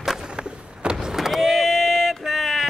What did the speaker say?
Yeah, Pat!